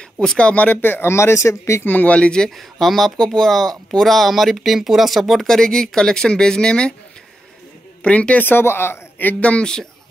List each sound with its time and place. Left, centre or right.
0.6 s speech: left
1.1 s speech: left
1.9 s speech: left
2.1 s speech: centre
2.5 s speech: centre
8.0 s speech: left
8.5 s speech: left
9.4 s speech: left